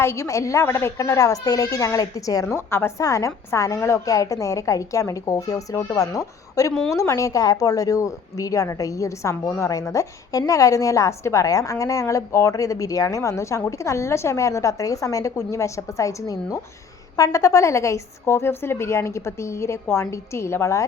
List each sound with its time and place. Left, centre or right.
0.0 s a woman's voice: left
2.6 s a woman's voice: left
3.0 s a woman's voice: left